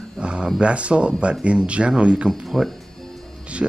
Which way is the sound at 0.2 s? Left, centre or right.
Centre.